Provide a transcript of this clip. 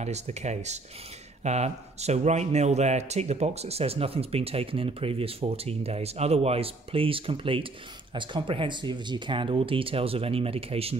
Is the case. So write nil there, tick the box that says nothing's been taken in the previous 14 days. Otherwise, please complete as comprehensive as you can all details of any medication.